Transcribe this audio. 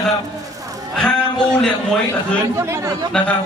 ครับ ห้ามอู้เรื่องมวยตะคืนนะครับ